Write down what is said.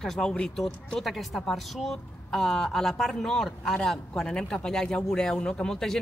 Que es va obrir tota aquesta part sud, a la part nord, ara, quan anem cap allà ja ho veureu, no?, que molta gent.